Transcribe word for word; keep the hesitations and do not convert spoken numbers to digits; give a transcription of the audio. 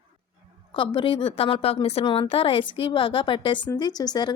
కొబ్బరి తమలపాకు మిశ్రమం అంతా రైస్కి బాగా పట్టేసింది, చూసారు.